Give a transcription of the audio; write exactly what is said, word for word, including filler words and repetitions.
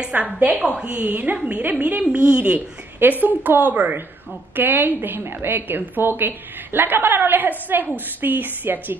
Esa de cojín, mire, mire, mire. Es un cover, ok. Déjeme ver que enfoque. La cámara no le hace justicia, chicas.